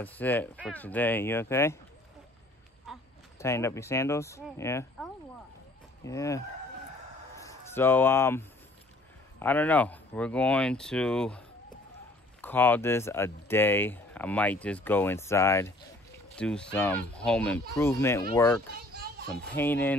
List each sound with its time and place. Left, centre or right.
0.0 s speech: centre
3.3 s speech: centre
18.8 s children playing: right
19.4 s speech: centre